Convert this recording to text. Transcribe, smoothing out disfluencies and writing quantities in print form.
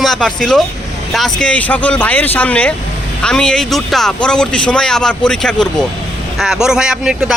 পারছিল। তা আজকে এই সকল ভাইয়ের সামনে আমি এই দুধটা পরবর্তী সময় আবার পরীক্ষা করব। হ্যাঁ বড় ভাই, আপনি একটু।